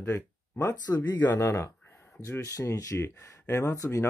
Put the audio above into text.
で、末尾が7、17日、末尾